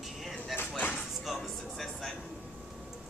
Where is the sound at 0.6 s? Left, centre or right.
Left.